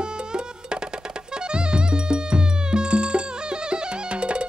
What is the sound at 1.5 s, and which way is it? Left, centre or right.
Music, right.